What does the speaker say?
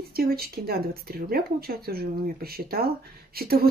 Девочки, да, 23 рубля получается, уже я посчитала. Счетовод.